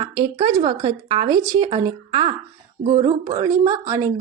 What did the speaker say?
એક જ વખત આવે છે અને આ ગુરુ પૂર્ણિમા અને